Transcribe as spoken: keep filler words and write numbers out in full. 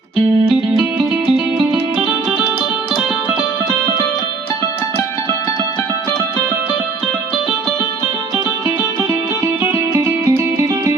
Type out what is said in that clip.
(no speech)